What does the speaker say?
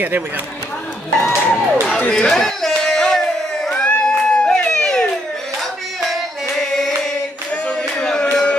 Yeah, there we go.